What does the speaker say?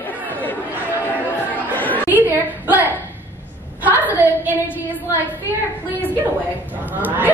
Be there, but positive energy is like, fear, please get away. Get